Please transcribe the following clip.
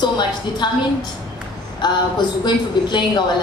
So much determined because we're going to be playing our